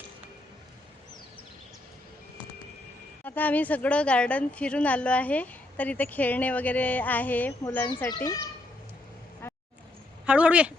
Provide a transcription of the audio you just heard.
आता आम्ही सगळं गार्डन फिरून आलो आहे. तर इथे खेळणे वगैरे आहे मुलांसाठी. हळूहळू ये.